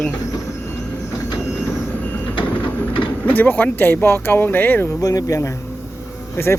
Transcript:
มันสิว่าขวัญใจบ่เก่าจั่งใดเบิ่งในเปียงน่ะ ไปใส่